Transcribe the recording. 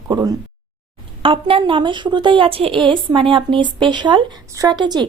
করুন। আপনার নামের শুরুতেই আছে এস, মানে আপনি স্পেশাল, স্ট্র্যাটেজিক।